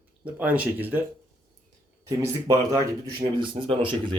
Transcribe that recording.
Hep aynı şekilde temizlik bardağı gibi düşünebilirsiniz. Ben o şekilde.